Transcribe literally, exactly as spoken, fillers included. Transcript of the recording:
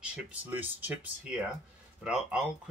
Chips, loose chips here, but I'll, I'll